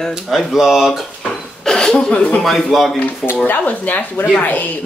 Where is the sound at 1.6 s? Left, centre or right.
Centre.